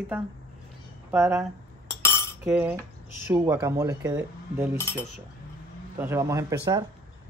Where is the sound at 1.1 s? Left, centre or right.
Centre.